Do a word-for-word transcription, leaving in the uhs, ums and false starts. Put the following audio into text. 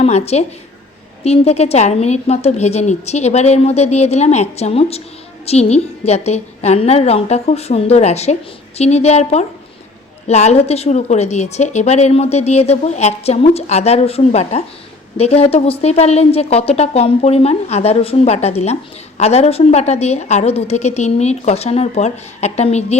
আঁচে তিন থেকে চার মিনিট মতো ভেজে নিচ্ছি। এবার এর মধ্যে দিয়ে দিলাম এক চামচ চিনি, যাতে রান্নার রঙটা খুব সুন্দর আসে। চিনি দেওয়ার পর লাল হতে শুরু করে দিয়েছে। এবার এর মধ্যে দিয়ে দেবো এক চামচ আদা রসুন বাটা। দেখে হয়তো বুঝতেই পারলেন যে কতটা কম পরিমাণ আদা রসুন বাটা দিলাম। আদা রসুন বাটা দিয়ে আরও দু থেকে তিন মিনিট কষানোর পর একটা মিডিয়াম।